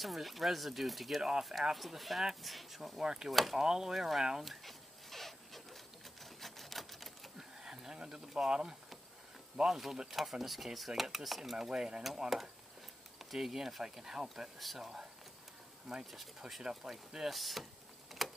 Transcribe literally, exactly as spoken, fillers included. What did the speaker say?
Some residue to get off after the fact. Just want to work your way all the way around. And then I'm gonna do the bottom. The bottom's a little bit tougher in this case because I got this in my way and I don't want to dig in if I can help it. So I might just push it up like this.